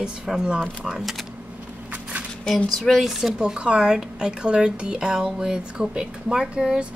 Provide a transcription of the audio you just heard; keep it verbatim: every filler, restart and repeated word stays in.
Is from Lawn Fawn. And it's a really simple card. I colored the L with Copic markers.